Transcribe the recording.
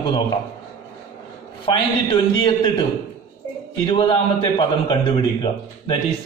നമുക്ക് നോക്കാം. Find 20th term, 20-ാമത്തെ പദം കണ്ടുപിടിക്കുക. That is